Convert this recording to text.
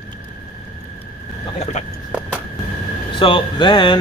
So then